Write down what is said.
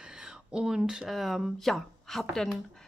Und ja, habe dann